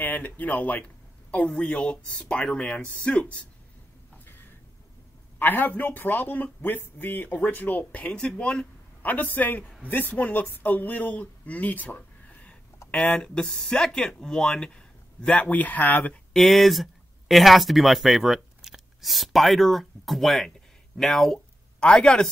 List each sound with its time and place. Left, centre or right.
0.0 s speech: left
5.4 s speech: left
16.3 s speech: centre